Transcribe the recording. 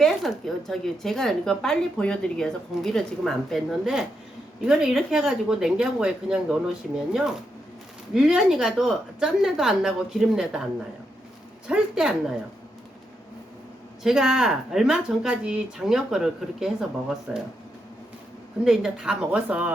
빼서 저기 제가 이거 빨리 보여드리기 위해서 공기를 지금 안 뺐는데 이거를 이렇게 해가지고 냉장고에 그냥 넣어 놓으시면요, 1년이 가도 짠내도 안 나고 기름내도 안 나요. 절대 안 나요. 제가 얼마 전까지 작년 거를 그렇게 해서 먹었어요. 근데 이제 다 먹어서.